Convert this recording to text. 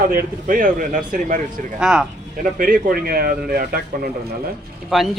அதை எடுத்துட்டு போய் ஒரு நர்சரி மாதிரி வச்சிருக்கேன். ஏன்னா பெரிய கோழிங்க அதனுடைய அட்டாக் பண்ணுன்றதுனால. இப்போ 5.